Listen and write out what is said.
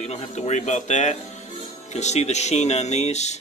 You don't have to worry about that. You can see the sheen on these.